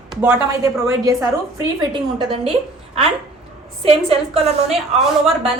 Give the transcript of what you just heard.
Bottom అయితే provide చేశారు. Free fitting ఉంటుందండి. And same self కలర్లోనే ఆల్ ఓవర్.